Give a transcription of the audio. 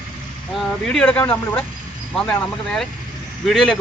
Video എടുക്കാൻ വേണ്ടി നമ്മളിവിടെ വന്നതാണ്. നമുക്ക് നേരെ വീഡിയോയിലേക്ക്.